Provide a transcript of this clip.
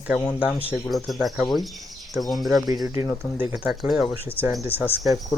কেমন দাম সেগুলো তো দেখাবোই। তো বন্ধুরা, ভিডিওটি নতুন দেখে থাকলে অবশ্যই চ্যানেলটি সাবস্ক্রাইব করুন।